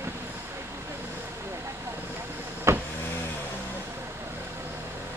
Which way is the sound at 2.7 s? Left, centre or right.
Right.